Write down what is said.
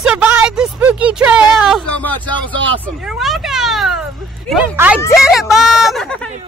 Survived the spooky trail. Thank you so much. That was awesome. You're welcome. I did it, Mom.